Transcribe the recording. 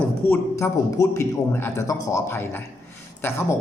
ถ้าผมพูดผิดองค์เนี่ยอาจจะต้องขออภัยนะ แต่เขาบอก